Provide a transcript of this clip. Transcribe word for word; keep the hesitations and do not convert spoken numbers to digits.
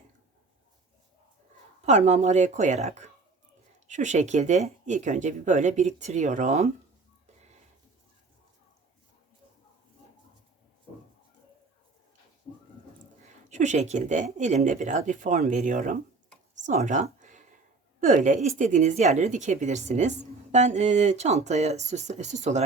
Parmağımı araya koyarak şu şekilde ilk önce bir böyle biriktiriyorum. Şu şekilde elimle biraz bir form veriyorum. Sonra böyle istediğiniz yerlere dikebilirsiniz. Ben e, çantaya süs, süs olarak